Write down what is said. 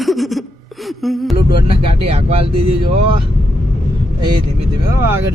પેલું ડોન ગાડી હાંકવા દીધી જો. એ ધીમે ધીમે હો આગળ.